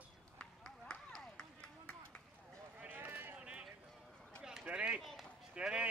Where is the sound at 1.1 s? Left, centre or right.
Centre.